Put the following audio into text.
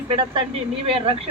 బిడ్డ తండ్రి నీవే రక్షణ.